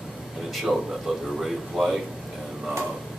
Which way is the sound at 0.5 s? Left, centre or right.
Centre.